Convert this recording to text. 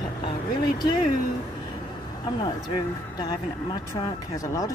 I really do. I'm not through diving. My trunk has a lot of